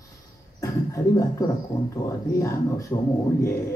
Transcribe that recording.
Arrivato racconto a Adriano, a sua moglie.